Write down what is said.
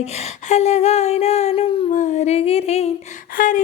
அழகாய் நானும் மாறுகிறேன். ஹரி.